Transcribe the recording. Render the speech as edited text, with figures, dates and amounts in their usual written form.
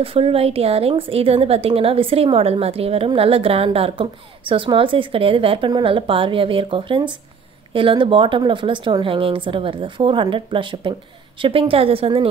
Full white earrings. இது வந்து பார்த்திங்கன்னா விசிறி மாடல் மாதிரி வரும், நல்ல கிராண்டாக இருக்கும். So small size கிடையாது, வேர் பண்ணும்போது நல்ல பார்வையாகவே இருக்கும் ஃப்ரெண்ட்ஸ். இதில் வந்து பாட்டமில் ஃபுல்லாக ஸ்டோன் ஹேங்கிங்ஸோட வருது. 400 plus shipping. Shipping charges வந்து.